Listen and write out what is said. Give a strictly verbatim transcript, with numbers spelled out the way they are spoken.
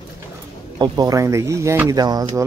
Oppoq rangdagi yangi Damas.